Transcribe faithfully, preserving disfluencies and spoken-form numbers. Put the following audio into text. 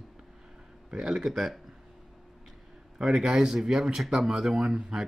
But yeah, look at that. Alrighty guys, if you haven't checked out my other one, I